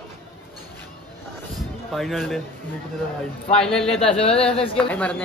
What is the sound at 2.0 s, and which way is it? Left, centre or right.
Speech, centre.